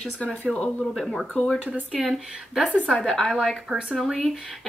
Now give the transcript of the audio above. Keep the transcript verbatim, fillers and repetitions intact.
Just gonna feel a little bit more cooler to the skin. That's the side that I like personally.